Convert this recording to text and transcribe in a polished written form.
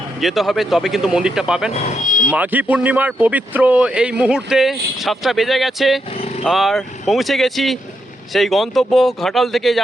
যেতে হবে, তবে কিন্তু মন্দিরটা পাবেন। মাঘী পূর্ণিমার পবিত্র এই মুহূর্তে 7টা বেজে গেছে আর পৌঁছে গেছি সেই গন্তব্য। ঘাটাল থেকে।